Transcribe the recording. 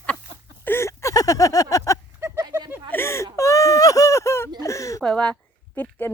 ข่อยว่าปิดกัน